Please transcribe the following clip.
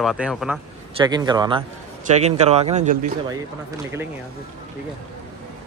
करवाते हैं अपना चेक इन करवाना है, चेक इन करवा के ना जल्दी से भाई अपना फिर निकलेंगे यहाँ से, ठीक है।